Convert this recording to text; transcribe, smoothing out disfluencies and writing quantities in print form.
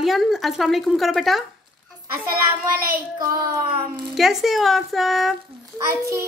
अस्सलाम वालेकुम करो बेटा। अस्सलाम वालेकुम। कैसे हो आप सब? अच्छी।